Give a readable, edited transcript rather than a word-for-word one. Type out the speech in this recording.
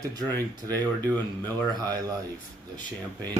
To drink. Today we're doing Miller High Life, the champagne.